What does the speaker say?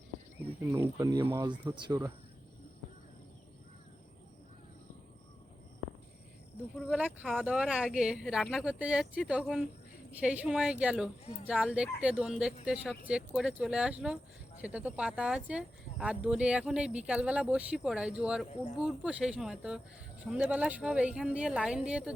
ওদিকে নৌকা নিয়ে মাছ ধরছে ওরা। দুপুরবেলা খাওয়া দাওয়ার আগে রান্না করতে যাচ্ছি, তখন সেই সময় গেল জাল দেখতে, দোন দেখতে, সব চেক করে চলে আসলো। সেটা তো পাতা আছে। আর দোনে এখন এই বিকালবেলা বসি পড়ায়, জোয়ার উঠবো উঠবো সেই সময় তো সন্ধেবেলা সব এইখান দিয়ে লাইন দিয়ে তো।